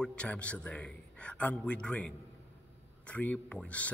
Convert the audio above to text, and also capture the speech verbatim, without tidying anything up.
Times a day, and we drink three point seven.